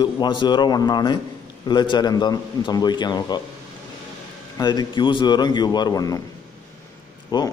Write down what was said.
0 1 ആണ് ഉള്ളത് വെച്ചാൽ എന്താ സംഭവിക്കാൻ നോക്കാം. അതായത് Q 0 Q bar 1. അപ്പോൾ